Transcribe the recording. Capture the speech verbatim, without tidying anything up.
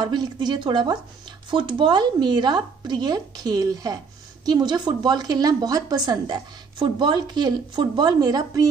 और भी लिख दीजिए थोड़ा बहुत। फुटबॉल मेरा प्रिय खेल है, कि मुझे फुटबॉल खेलना बहुत पसंद है। फुटबॉल खेल फुटबॉल मेरा प्रिय।